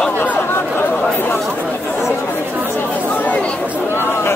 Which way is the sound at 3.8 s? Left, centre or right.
Left.